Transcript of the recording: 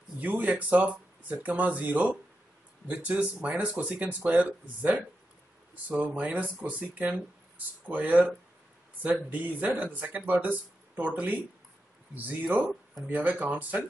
Ux of z comma 0, which is minus cosecant square z. So minus cosecant square z dz, and the second part is totally 0, and we have a constant.